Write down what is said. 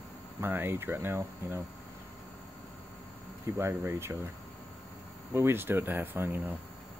My age right now, you know, people aggravate each other. But we just do it to have fun, you know.